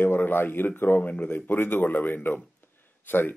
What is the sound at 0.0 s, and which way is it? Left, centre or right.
Speech, left.